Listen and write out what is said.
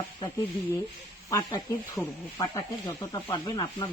হাতটাকে দিয়ে পাটাকে ধরবো। পাটাকে যতটা পারবেন আপনার।